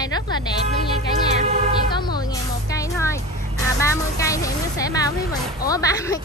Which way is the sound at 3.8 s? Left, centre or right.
Centre.